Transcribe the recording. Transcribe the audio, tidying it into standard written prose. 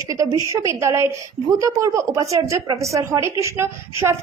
বিশ্ববিদ্যালয়ের ভূতপূর্ব উপাচার্য প্রফেসর হরেকৃষ্ণ।